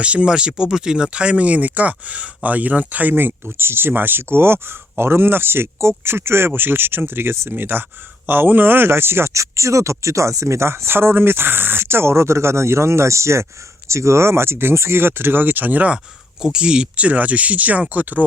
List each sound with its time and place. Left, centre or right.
0.0 s speech: right
9.3 s speech: right
16.4 s speech: centre; by 18.3 s right